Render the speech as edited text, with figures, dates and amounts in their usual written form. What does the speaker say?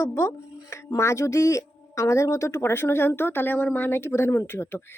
মা যদি আমাদের মতো একটু পড়াশোনা জানতো তাহলে আমার মা নাকি প্রধানমন্ত্রী হতো।